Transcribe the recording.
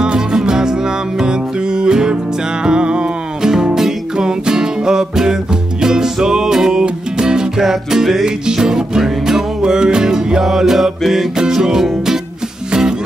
A master lineman through every town. He come to uplift your soul, captivate your brain. Don't worry, we all up in control.